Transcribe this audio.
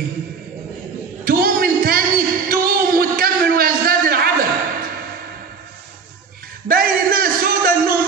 تقوم من تاني، تقوم وتكمل ويزداد العدد. باين انها سودة انهم.